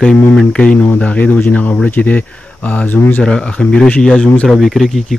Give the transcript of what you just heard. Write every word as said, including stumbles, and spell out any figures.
کوي، movement کوي، نو د هغې د وجې نه هغه اوړه چې دی زموږ سره خمیره شي یا زموږ سره بیکري کې.